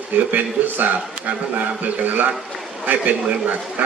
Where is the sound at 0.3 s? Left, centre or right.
Right.